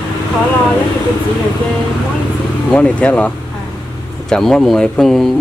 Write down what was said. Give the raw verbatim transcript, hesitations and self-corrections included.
Khó lo cái gì là chơi muốn này thế lỏ chẳng mua một người phương.